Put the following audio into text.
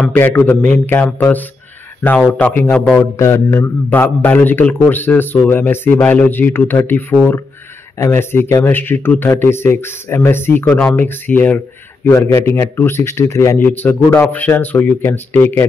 Compared to the main campus. Now talking about the biological courses, so MSc Biology 234, MSc Chemistry 236, MSc Economics here you are getting at 263, and it's a good option, so you can take.